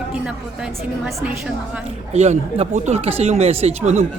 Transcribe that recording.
Na po to in cinemas nationwide. Ayun, naputol kasi yung message mo nung.